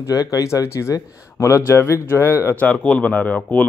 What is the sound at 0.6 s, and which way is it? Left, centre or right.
Speech, left.